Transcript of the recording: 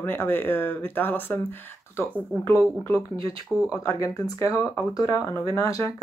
A vytáhla jsem tuto útlou knížečku od argentinského autora a novináře.